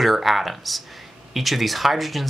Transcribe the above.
Atoms. Each of these hydrogen